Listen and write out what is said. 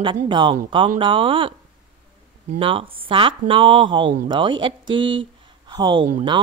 Đánh đòn con đó. Nó xác no hồn đói ích chi, hồn no.